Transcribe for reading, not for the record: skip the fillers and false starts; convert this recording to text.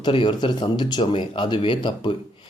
ஒருத்தரை ஒருத்தர் சந்திச்சோமே, அதுவே தப்பு.